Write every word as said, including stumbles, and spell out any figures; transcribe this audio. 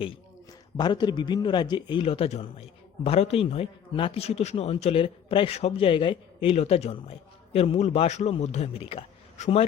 ভারতের বিভিন্ন রাজ্যে এই লতা জন্মায়। ভারতেই নয়, নাতিশীতোষ্ণ অঞ্চলের প্রায় সব জায়গায় এই লতা জন্মায়। এর মূল বাস হলো মধ্য আমেরিকা। সময়ের।